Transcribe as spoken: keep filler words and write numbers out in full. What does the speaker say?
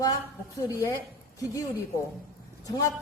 목소리에 귀 기울이고 정확.